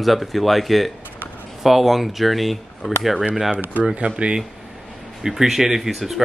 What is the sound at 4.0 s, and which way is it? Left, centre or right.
Speech, right.